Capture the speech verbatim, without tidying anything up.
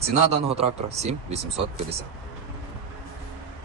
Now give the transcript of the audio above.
Ціна даного трактора сім тисяч вісімсот п'ятдесят.